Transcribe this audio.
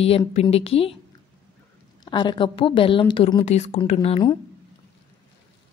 బియ్యం పిండికి అరకప్పు బెల్లం తురుము తీసుకుంటున్నాను.